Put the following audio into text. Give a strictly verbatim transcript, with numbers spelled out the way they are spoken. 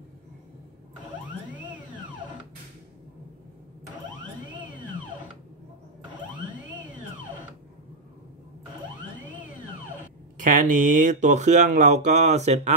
แค่นี้ตัวเครื่องเราก็ setup.